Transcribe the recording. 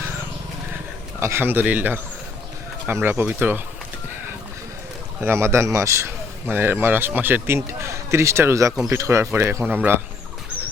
আলহামদুলিল্লাহ, আমরা পবিত্র রামাদান মাস, মানে মাসের 30টা রোজা কমপ্লিট করার পরে এখন আমরা।